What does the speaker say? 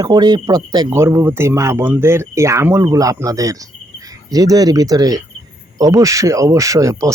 করি প্রত্যেক গর্ভবতী মা বোনদের এই আমলগুলো আপনাদের হৃদয়ের ভিতরে অবশ্যই অবশ্যই।